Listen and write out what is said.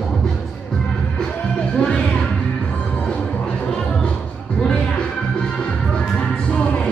Corea. Corea. Lancione.